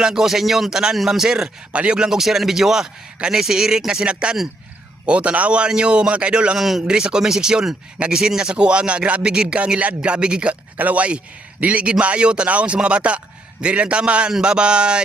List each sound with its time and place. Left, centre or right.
0.0 s a man's voice: centre
1.7 s speech: right
2.0 s a man's voice: centre
6.6 s a man's voice: centre
10.5 s speech: right